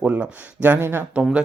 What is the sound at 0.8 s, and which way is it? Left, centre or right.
Speech, right.